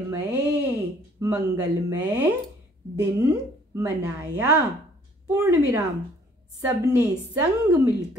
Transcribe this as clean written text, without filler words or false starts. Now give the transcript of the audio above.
मंगलमय दिन मनाया। पूर्ण विराम। सबने संग मिलकर।